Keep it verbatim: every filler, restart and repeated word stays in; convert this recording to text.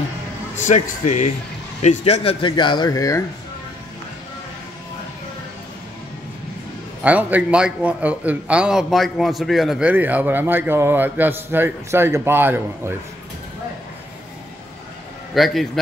sixty. He's getting it together here. I don't think Mike, wa- uh, I don't know if Mike wants to be in the video, but I might go uh, just say, say goodbye to him at least. Ricky's.